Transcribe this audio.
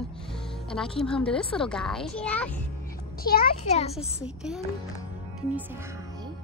And I came home to this little guy. Tiasha. Tiasha's sleeping. Can you say hi?